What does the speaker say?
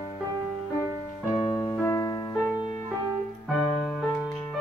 (no speech)